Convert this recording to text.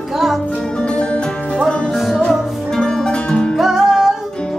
Quando sofro, canto.